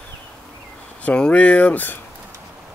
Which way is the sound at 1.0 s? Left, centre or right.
Centre.